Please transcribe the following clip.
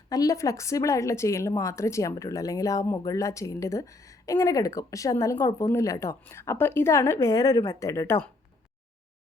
നല്ല ഫ്ലെക്സിബിൾ ആയിട്ടുള്ള ചെയിനിൽ മാത്രമേ ചെയ്യാൻ പറ്റുള്ളൂ, അല്ലെങ്കിൽ ആ മുകളിൽ ആ ചെയിന്റെ ഇത് എങ്ങനെ കിടക്കും. പക്ഷേ എന്നാലും കുഴപ്പമൊന്നുമില്ല കേട്ടോ. അപ്പോൾ ഇതാണ് വേറൊരു മെത്തേഡ് കേട്ടോ.